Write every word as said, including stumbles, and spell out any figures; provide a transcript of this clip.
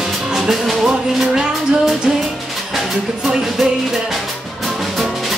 I've been walking around all day looking for you, baby.